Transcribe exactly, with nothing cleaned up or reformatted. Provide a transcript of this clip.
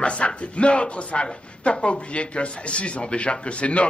Ma salle, t'es notre salle. T'as pas oublié que ça fait six ans déjà que c'est notre.